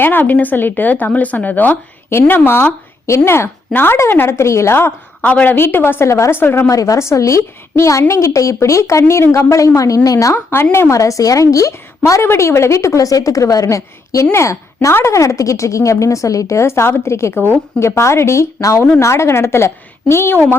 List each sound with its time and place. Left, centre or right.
0.0 s speech: left
6.7 s a woman's voice: left
10.3 s a woman's voice: left